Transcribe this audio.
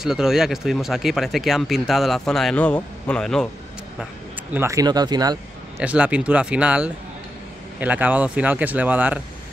El otro día que estuvimos aquí parece que han pintado la zona de nuevo. Bueno, de nuevo. Me imagino que al final es la pintura final, el acabado final que se le va a dar.